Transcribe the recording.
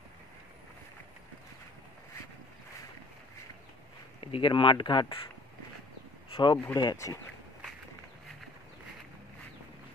এদিকের মাঠঘাট সব ভরে আছে।